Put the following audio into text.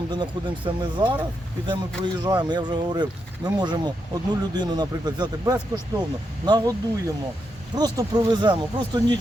Де знаходимося ми зараз і де ми проїжджаємо, я вже говорив, ми можемо одну людину, наприклад, взяти безкоштовно, нагодуємо, просто провеземо, просто ніч.